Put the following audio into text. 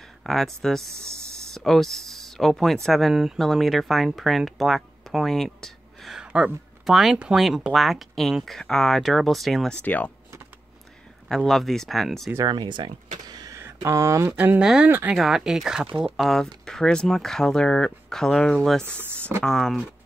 It's this 0.7 millimeter fine print black point, or fine point black ink, durable stainless steel. I love these pens. These are amazing. And then I got a couple of Prismacolor colorless